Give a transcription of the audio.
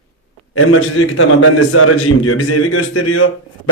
Emlakçı diyor ki tamam, ben de size aracıyım diyor. Bize evi gösteriyor.